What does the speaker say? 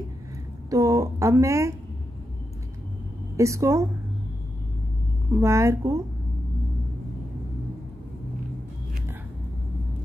तो अब मैं इसको वायर को।